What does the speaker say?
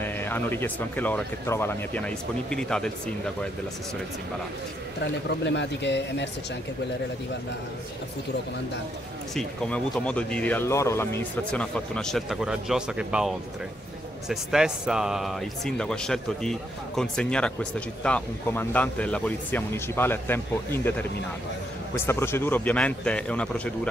Hanno richiesto anche loro e che trova la mia piena disponibilità del sindaco e dell'assessore Zimbalatti. Tra le problematiche emerse c'è anche quella relativa al futuro comandante. Sì, come ho avuto modo di dire a loro, l'amministrazione ha fatto una scelta coraggiosa che va oltre se stessa. Il sindaco ha scelto di consegnare a questa città un comandante della polizia municipale a tempo indeterminato. Questa procedura ovviamente è una procedura